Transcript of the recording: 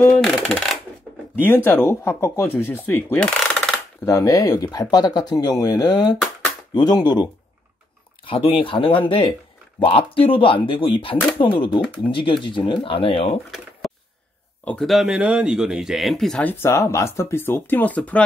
이렇게 니은자로 확 꺾어 주실 수 있고요. 그 다음에 여기 발바닥 같은 경우에는 요 정도로 가동이 가능한데 뭐 앞뒤로도 안 되고 이 반대편으로도 움직여지지는 않아요. 그 다음에는 이거는 이제 MP44 마스터피스 옵티머스.